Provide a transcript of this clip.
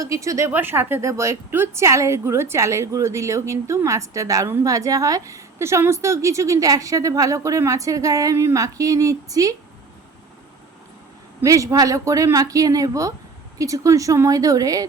কিছু দেবো, সাথে দেবো একটু চালের গুঁড়ো। চালের গুঁড়ো দিলেও কিন্তু মাছটা দারুণ ভাজা হয়। তো সমস্ত কিছু কিন্তু একসাথে ভালো করে মাছের গায়ে আমি মাখিয়ে নিচ্ছি। বেশ ভালো করে মাখিয়ে নেব কিছুক্ষণ সময় ধরে।